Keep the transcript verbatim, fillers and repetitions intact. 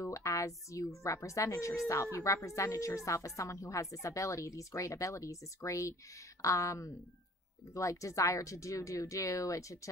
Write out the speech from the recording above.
as you've represented yourself. You represented yourself as someone who has this ability, these great abilities, this great, um, like desire to do, do, do, to, to